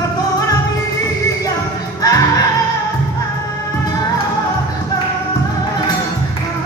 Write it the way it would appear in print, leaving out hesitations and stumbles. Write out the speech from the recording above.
Pastora mía.